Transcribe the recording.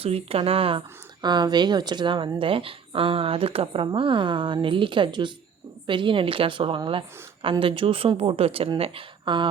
Sweet கார்னாக வேக வச்சுட்டு தான் வந்தேன். அதுக்கப்புறமா நெல்லிக்காய் ஜூஸ், பெரிய நெல்லிக்காய் சொல்லுவாங்கள்ல, அந்த ஜூஸும் போட்டு வச்சுருந்தேன்.